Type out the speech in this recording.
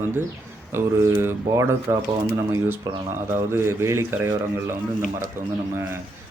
வந்து ஒரு பார்டர் கிராப்பாக வந்து நம்ம யூஸ் பண்ணலாம். அதாவது வேலி கரையோரங்களில் வந்து இந்த மரத்தை வந்து நம்ம.